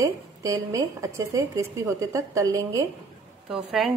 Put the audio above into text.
तेल में अच्छे से क्रिस्पी होते तक तल लेंगे। तो फ्रेंड,